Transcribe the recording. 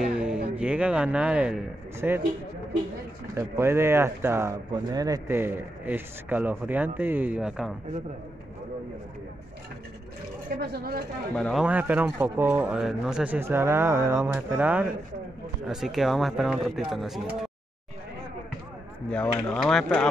Llega a ganar el set, se puede hasta poner escalofriante y bacán. Bueno, vamos a esperar un poco, no sé si estará, a ver, vamos a esperar. Así que vamos a esperar un ratito en la siguiente. Ya bueno, vamos a esperar.